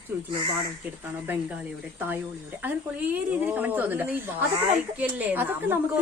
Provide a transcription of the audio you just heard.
ചോദിക്കില്ലേ, വാടകയ്ക്ക് എടുത്താണോ, ബംഗാളിയുടെ, തായോളിയുടെ, അങ്ങനെ കുറേ രീതിയിൽ കമന്റ്സ് വന്നിട്ടുണ്ട്. നീ വായിക്കല്ലേ? അതൊക്കെ നമുക്ക്.